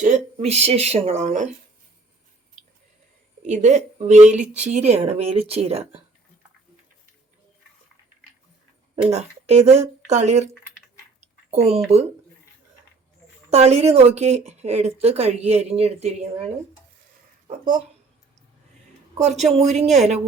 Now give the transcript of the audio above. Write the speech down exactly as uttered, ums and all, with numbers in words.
വിശേഷങ്ങളാണ്. ഇത് വേലിച്ചീരയാണ്, വേലിച്ചീര. എന്താ ഇത്? തളിർ കൊമ്പ്, തളിര് നോക്കി എടുത്ത് കഴുകി അരിഞ്ഞെടുത്തിരിക്കുന്നതാണ്. അപ്പോൾ കുറച്ച് മുരിങ്ങ ഇല.